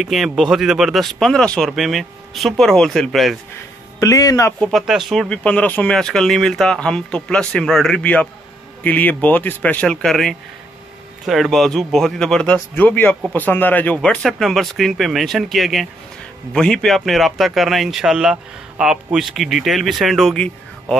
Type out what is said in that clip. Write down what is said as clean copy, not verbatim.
हैं बहुत ही ज़बरदस्त 1500 रुपये में super wholesale price. Plane आपको पता है सूट भी 1500 में आजकल नहीं मिलता, हम तो प्लस एम्ब्रॉयडरी भी आपके लिए बहुत ही स्पेशल कर रहे हैं। साइड बाजू बहुत ही ज़बरदस्त। जो भी आपको पसंद आ रहा है, जो WhatsApp number screen पे मेंशन किया गया है वहीं पे आपने राब्ता करना है, इंशाल्लाह आपको इसकी डिटेल भी सेंड होगी। और।